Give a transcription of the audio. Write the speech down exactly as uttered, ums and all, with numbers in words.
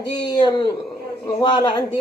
عندي voilà عندي.